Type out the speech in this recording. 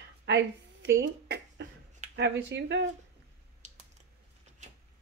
I think I've achieved that.